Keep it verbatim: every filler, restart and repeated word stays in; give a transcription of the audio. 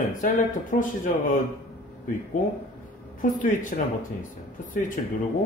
Select Procedure도 있고 Foot Switch라는 버튼이 있어요. Foot switch를 누르고.